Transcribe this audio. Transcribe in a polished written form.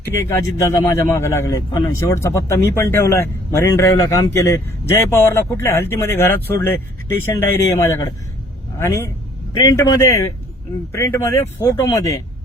एक अजितदादा माझ्या मागं लागले, पण शेवटचा पत्ता मी पण ठेवलाय. मरीन ड्राईव्हला काम केले, जय पवारला कुठल्या हलतीमध्ये घरात सोडले, स्टेशन डायरी आहे माझ्याकडे आणि प्रिंटमध्ये, फोटोमध्ये.